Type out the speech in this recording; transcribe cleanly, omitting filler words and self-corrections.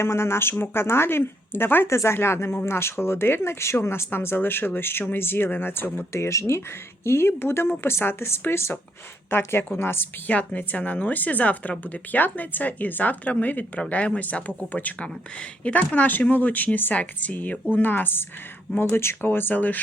На нашому каналі. Давайте заглянемо в наш холодильник, що в нас там залишилось, що ми з'їли на цьому тижні, і будемо писати список. Так як у нас п'ятниця на носі, завтра буде п'ятниця, і завтра ми відправляємось за покупочками. І так, в нашій молочній секції у нас молочко залишилося.